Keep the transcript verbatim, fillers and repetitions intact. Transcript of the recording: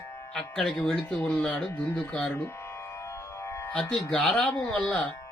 అక్కడికి వెళుతూ ఉన్నాడు ధుంధుకారుడు. అతి గారాబం వల్ల.